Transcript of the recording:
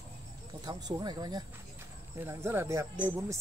Nó thõng xuống này các bác nhé. Nên là rất là đẹp. D46.